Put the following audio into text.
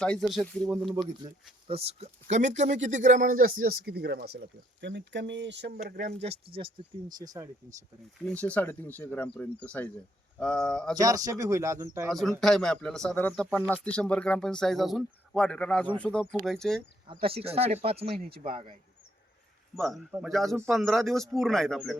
Size जर शेतकरी बंधून बघितले तर कमीत कमी किती ग्रॅम आणि जास्तीत जास्त किती ग्रॅम असेल आपल्या? कमीत कमी 100 ग्रॅम, जास्तीत जास्त 300 350 पर्यंत. 300 350 ग्रॅम पर्यंत साईज आहे. अजून 400 बी होईल, अजून time. अजून टाइम आहे आपल्याला. साधारणतः 50 ते 100 ग्रॅम पर्यंत साईज अजून वाढेल, कारण अजून सुद्धा फुगायचे. आता 5.5 महिन्याची बाग आहे. बर, म्हणजे अजून 15 दिवस पूर्ण आहेत आपल्याकडे.